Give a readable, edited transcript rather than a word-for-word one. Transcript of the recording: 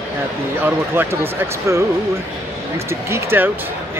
At the Ottawa Collectibles Expo, thanks to GeekdOut